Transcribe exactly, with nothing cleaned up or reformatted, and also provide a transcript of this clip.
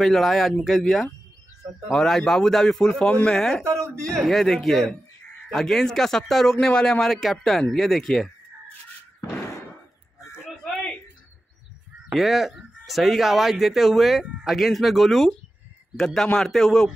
लड़ाई आज मुकेश भैया, और आज बाबूदा भी फुल फॉर्म में है। ये देखिए अगेंस्ट का सत्ता रोकने वाले हमारे कैप्टन, ये देखिए ये सही का आवाज़ देते हुए अगेंस्ट में गोलू गद्दा मारते हुए।